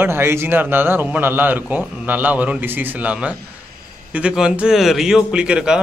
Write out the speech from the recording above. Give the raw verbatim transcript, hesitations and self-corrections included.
ஹைஜீனாக இருந்தால் தான் ரொம்ப நல்லா இருக்கும், நல்லா வரும் டிசீஸ் இல்லாமல். இதுக்கு வந்து ரியோ குளிக்கிறதுக்காக.